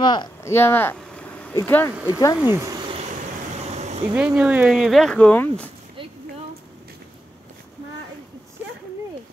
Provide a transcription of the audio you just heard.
Maar, ja, maar ik kan niet. Ik weet niet hoe je hier wegkomt. Ik wel. Maar ik zeg niks.